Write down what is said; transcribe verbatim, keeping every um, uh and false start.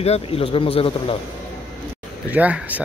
Y los vemos del otro lado. Pues ya.